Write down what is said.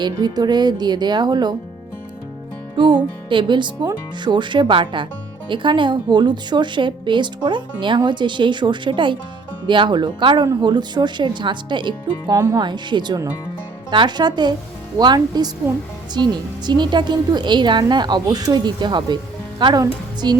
এর ভিতরে দিয়ে দেওয়া হলো 2 টেবিল স্পুন সর্ষে বাটা। এখানে হলুদ সর্ষে পেস্ট করে নেওয়া হয়েছে, সেই সর্ষেটাই দেওয়া হলো, কারণ হলুদ সর্ষের ঝাঁঝটা একটু কম হয় সেজন্য। তার সাথে 1 টিস্পুন চিনি। চিনিটা কিন্তু এই রান্নায় অবশ্যই দিতে হবে, কারণ চিনি।